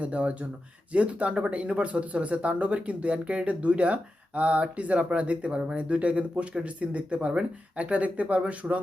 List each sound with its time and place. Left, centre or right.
0.0 s speech: right